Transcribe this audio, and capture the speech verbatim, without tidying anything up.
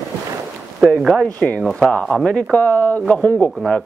で、外資のさ、アメリカが本国な。